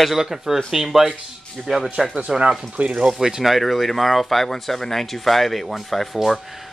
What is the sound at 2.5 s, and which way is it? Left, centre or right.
Speech, centre.